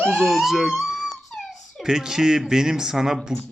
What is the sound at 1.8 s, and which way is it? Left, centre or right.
Speech, centre.